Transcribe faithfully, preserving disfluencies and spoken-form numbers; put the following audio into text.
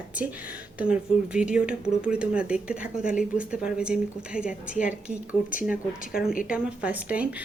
যাচ্ছি। তোমার ভিডিওটা পুরোপুরি তোমরা দেখতে থাকো, তাহলেই বুঝতে পারবে যে আমি কোথায় যাচ্ছি আর কি করছি না করছি, কারণ এটা আমার ফার্স্ট টাইম।